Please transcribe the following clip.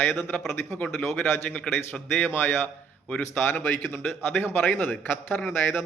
നയതന്ത്ര പ്രതിഭ കൊണ്ട് ലോകരാജ്യങ്ങൾക്കിടയിൽ ശ്രദ്ധേയമായ ഒരു സ്ഥാനം വഹിക്കുന്നുണ്ട്. അദ്ദേഹം പറയുന്നത് ഖത്തറിന്റെ നയതന്ത്ര